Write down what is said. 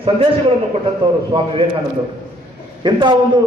ಸಂದೇಶಗಳನ್ನು ಕೊಟ್ಟಂಥವರು ಸ್ವಾಮಿ ವಿವೇಕಾನಂದರು. ಇಂಥ ಒಂದು.